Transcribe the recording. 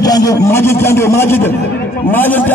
Chandio, Majid Chandio, Majid Majid.